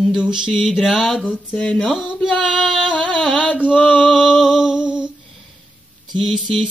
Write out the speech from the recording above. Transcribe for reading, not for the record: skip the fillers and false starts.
Duši dragoceno blago, ti si.